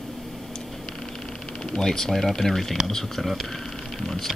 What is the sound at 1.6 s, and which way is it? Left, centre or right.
Speech, centre.